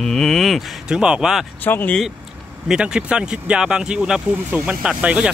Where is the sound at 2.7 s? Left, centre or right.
Centre.